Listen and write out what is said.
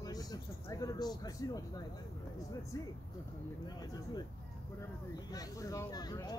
I gotta go casino tonight. Let's see. It's true. Put everything, put it all on.